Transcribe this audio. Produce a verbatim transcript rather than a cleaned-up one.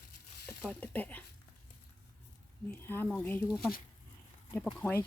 ตะปอตะแปะ นี่หาหมองให้อยู่ก่อน เดี๋ยวปักหอย